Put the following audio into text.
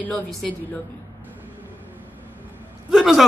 Love you said you love me.